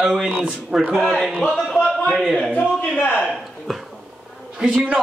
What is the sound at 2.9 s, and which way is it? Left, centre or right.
Speech, left.